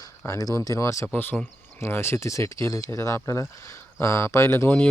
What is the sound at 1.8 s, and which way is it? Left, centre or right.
Speech, left.